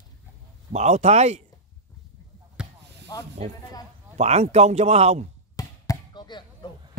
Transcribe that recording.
Bảo Thái. Một phản công cho Mã Hồng.